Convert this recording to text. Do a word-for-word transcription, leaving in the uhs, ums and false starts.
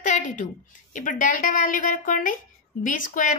Thirty two. ఇప్పుడు delta value కనుక్కోండి. B square.